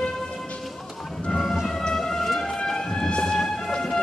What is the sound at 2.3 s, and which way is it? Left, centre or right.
Vehicle, centre.